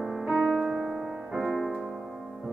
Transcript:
(no speech)